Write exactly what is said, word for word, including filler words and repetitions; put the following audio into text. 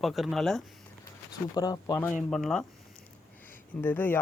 பார்க்குறனால சூப்பராக பணம் ஏர்ன் பண்ணலாம். இந்த இதை.